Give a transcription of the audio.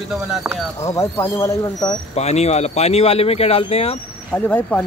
तो बनाते हैं आप? हाँ भाई, पानी वाला भी बनता है। पानी वाले में क्या डालते हैं आप? खाली भाई पानी।